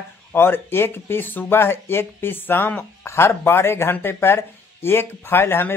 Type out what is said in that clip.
और एक पीस सुबह एक पीस शाम, हर 12 घंटे पर एक फाइल हमें।